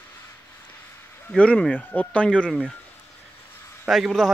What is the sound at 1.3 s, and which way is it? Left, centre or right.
Speech, left.